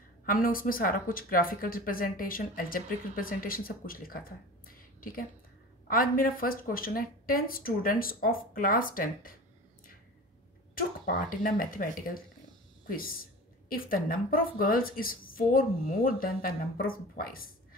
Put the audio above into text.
हमने उसमें सारा कुछ graphical representation, algebraic representation सब कुछ लिखा था, ठीक है। आज मेरा फर्स्ट क्वेश्चन है, 10 students of class 10th took part in a mathematical quiz. If the number of girls is 4 more than the number of boys,